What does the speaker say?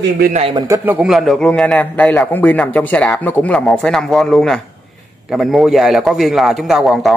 Viên pin này mình kích nó cũng lên được luôn nha anh em. Đây là con pin nằm trong xe đạp, nó cũng là 1,5V luôn nè. Rồi mình mua về là có viên là chúng ta hoàn toàn.